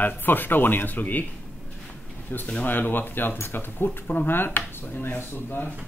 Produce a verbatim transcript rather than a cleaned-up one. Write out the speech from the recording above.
Första ordningens logik. Just det, nu har jag lovat att jag alltid ska ta kort på de här, så innan jag suddar.